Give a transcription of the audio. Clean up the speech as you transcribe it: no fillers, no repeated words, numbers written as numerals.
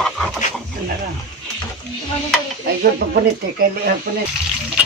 Ay, good pagpunit eh. Kay liha punit.